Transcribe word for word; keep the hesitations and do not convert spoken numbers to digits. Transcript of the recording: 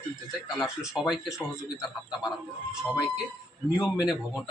তুলতে চাই, তাহলে আসলে সবাইকে সহযোগিতার হাতটা বাড়াতে হবে, সবাইকে নিয়ম মেনে ভবনটা।